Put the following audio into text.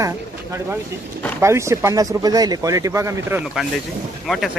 2250 रुपये जाईल. क्वालिटी बघा मित्रांनो कांद्याची, मोठ्या.